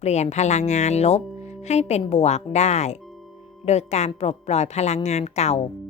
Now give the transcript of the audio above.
เปลี่ยนพลังงานลบให้เป็นบวกได้ โดยการปลดปล่อยพลังงานเก่า